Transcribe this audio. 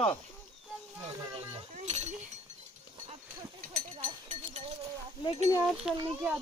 लेकिन यार चलने की।